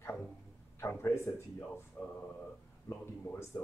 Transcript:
complexity of logging also.